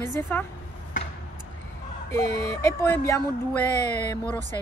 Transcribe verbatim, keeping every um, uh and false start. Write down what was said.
Mese fa. E, e poi abbiamo due morosetti.